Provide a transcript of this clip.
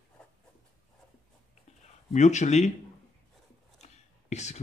Mutually.